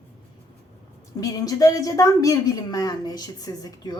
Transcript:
Birinci dereceden bir bilinmeyenli eşitsizlik diyoruz.